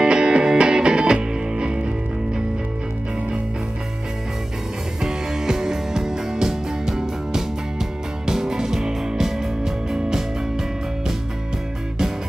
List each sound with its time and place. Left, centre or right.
0.0 s music: centre
5.0 s music: centre